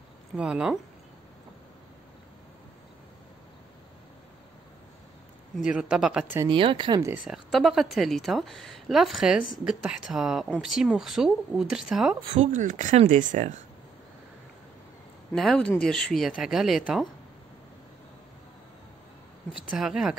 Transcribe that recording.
Voilà، نديرو الطبقة الثانية crème dessert. الطبقة الثالثة la fraise قطعتها en petits morceaux ودرتها فوق ال crème dessert. نعاود ندير شوية تاع غاليطه، نفتها غير هكا.